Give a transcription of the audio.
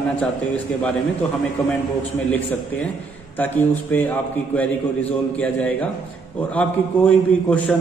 चाहते हो इसके बारे में तो हमें कमेंट बॉक्स में लिख सकते हैं, ताकि उस पर आपकी क्वेरी को रिजोल्व किया जाएगा। और आपकी कोई भी क्वेश्चन।